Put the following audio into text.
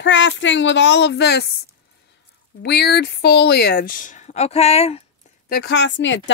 Crafting with all of this weird foliage, okay? That cost me a